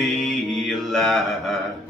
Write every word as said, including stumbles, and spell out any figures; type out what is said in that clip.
Be alive.